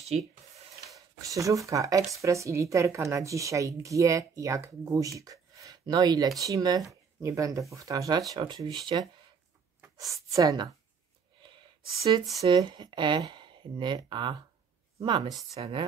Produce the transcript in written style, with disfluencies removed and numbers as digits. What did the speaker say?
Krzyżówka Ekspres i literka na dzisiaj G jak guzik. No i lecimy. Nie będę powtarzać oczywiście. Scena. S, C, E, N, A. Mamy scenę.